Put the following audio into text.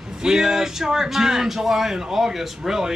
Few short months. June, July, and August, really.